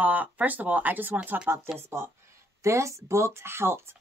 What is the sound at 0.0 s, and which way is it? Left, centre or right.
Speech, right.